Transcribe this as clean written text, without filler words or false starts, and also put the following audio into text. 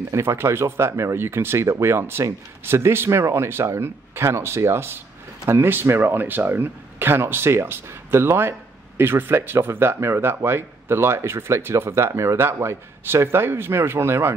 And if I close off that mirror, you can see that we aren't seen. So this mirror on its own cannot see us, and this mirror on its own cannot see us. The light is reflected off of that mirror that way, the light is reflected off of that mirror that way. So if those mirrors were on their own,